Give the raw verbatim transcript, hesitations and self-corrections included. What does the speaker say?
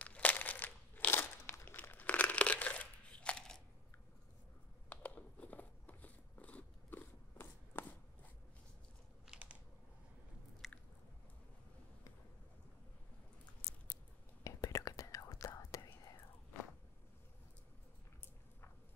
Espero que te haya gustado este video.